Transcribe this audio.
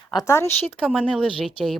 А та решітка в мене лежить, я її